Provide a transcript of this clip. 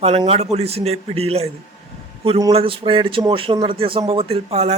പനങ്ങാട് പോലീസിന്റെ പിടിയിലായത്. കുരുമുളക് സ്പ്രേ അടിച്ച് മോഷണം നടത്തിയ സംഭവത്തിൽ പാലാ.